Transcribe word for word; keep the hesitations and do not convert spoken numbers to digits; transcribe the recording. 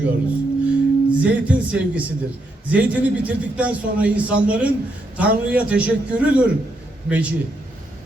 Zeytin sevgisidir. Zeytini bitirdikten sonra insanların Tanrı'ya teşekkürüdür meci.